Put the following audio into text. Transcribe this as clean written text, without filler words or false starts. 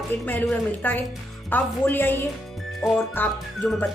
market में aloe vera मिलता है, आप वो ले आइए और आप जो मैं